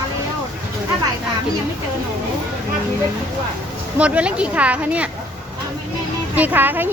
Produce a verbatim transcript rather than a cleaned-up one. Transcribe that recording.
ถ้าบ่ายสามนี่ยังไม่เจอหนู หมดวันละกี่ขาคะเนี่ย กี่ขาคะ?